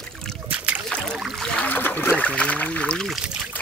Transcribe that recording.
কোথায় ক্যামেরা দেখলি?